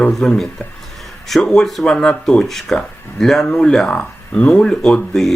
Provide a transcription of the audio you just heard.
Розуміти, що ось вона точка для нуля 0, 1.